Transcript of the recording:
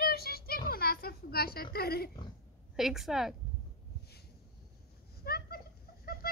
Reușește luna să fugă așa tare. Exact.